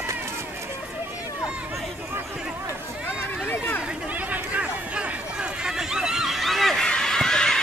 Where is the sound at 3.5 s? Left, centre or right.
Left.